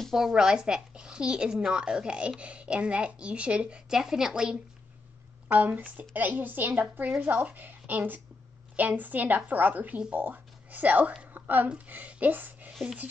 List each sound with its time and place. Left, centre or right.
0.1 s a woman's voice: centre
3.9 s a woman's voice: centre
5.5 s speech: right
11.3 s a sound: right
11.8 s speech: right
12.8 s speech: right